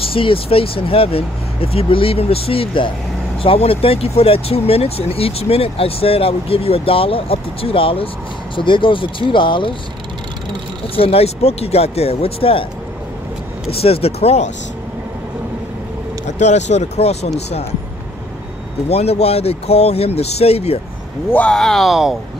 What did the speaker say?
See his face in heaven if you believe and receive that. So I want to thank you for that 2 minutes. And each minute I said I would give you $1, up to $2. So there goes the $2. That's a nice book you got there. What's that? It says the cross. I thought I saw the cross on the side. The wonder why they call him the Savior. Wow.